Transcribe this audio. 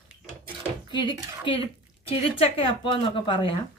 കിഴിച്ചക്ക അപ്പം എന്നൊക്കെ പറയാം.